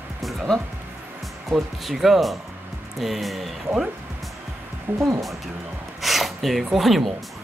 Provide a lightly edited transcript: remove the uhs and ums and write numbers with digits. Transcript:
これかな。こっちが、あれ、ここにも入ってるな。ここにも。